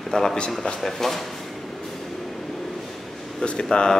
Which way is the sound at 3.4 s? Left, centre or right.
Left.